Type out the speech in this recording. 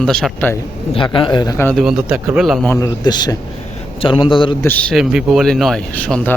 সন্ধ্যা 7টায় ঢাকা নদী বন্দর ত্যাগ করবে লালমোহনের উদ্দেশ্যে। চরমন্দাজের উদ্দেশ্যে এমভি পূবালী 9 সন্ধ্যা